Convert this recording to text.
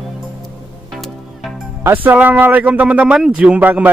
Assalamualaikum teman-teman, jumpa kembali.